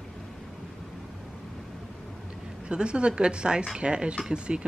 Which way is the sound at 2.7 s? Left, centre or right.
Right.